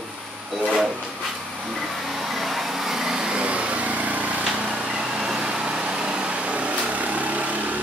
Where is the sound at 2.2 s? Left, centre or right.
Centre; by 4.2 s right.